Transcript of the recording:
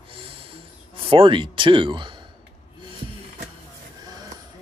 42.